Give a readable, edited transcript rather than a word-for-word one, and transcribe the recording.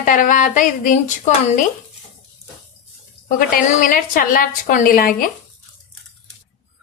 తర్వాత ఇది దించుకోండి. ఒక 10 మినిట్స్ చల్లార్చుకోండి ఇలాగే.